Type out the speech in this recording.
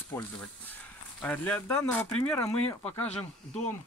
Использовать. Для данного примера мы покажем дом.